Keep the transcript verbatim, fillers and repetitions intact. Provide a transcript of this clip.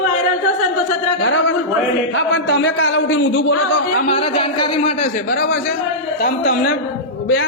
Viral થશે ને તો સતરા બરાબર. હા, પણ તમે કાલે ઉઠીને ઊંધું બોલો તો આ મારા જાણકારી માટે છે, બરાબર છે? તમ તમને બે.